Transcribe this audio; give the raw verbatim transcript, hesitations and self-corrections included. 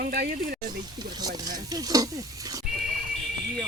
গাইয়ে দিবি।